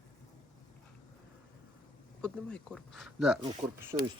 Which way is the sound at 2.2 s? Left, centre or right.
Centre.